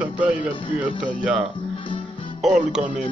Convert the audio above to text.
Päivät yötä ja olkoon ne.